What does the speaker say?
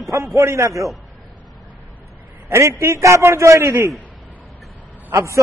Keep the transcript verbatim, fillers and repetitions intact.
ફંફોડી નાખ્યો, એની ટીકા પણ જોઈ લીધી. અફસોસ.